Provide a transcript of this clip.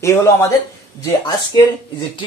এই হলো আমাদের যে আজকের যে।